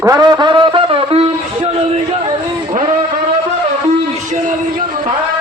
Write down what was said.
ঘরে ঘরে নবী, ঘরে ঘরে নবী।